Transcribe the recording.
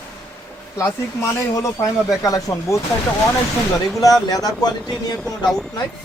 Classic মানেই হলো Fahima bag collection. Both সাইডটা অনেক সুন্দর, এগুলা লেদার কোয়ালিটি নিয়ে কোনো ডাউট নাই।